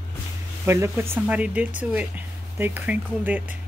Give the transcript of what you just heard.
But look what somebody did to it. They crinkled it.